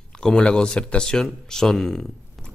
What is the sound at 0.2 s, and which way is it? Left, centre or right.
Speech, centre.